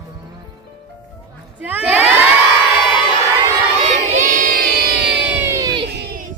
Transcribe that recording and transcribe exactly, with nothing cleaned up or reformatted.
જય.